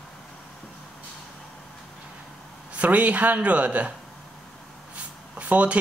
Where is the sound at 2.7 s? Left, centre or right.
Right.